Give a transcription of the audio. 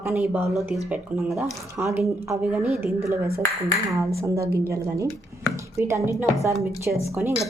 కానీ ఈ బౌల్లో తీసి పెట్టుకున్నాం కదా, అవి కానీ ఇందులో వేసేసుకుందాం. ఆ అలసంద గింజలు కానీ వీటన్నిటిని ఒకసారి మిక్స్ చేసుకొని ఇంకా.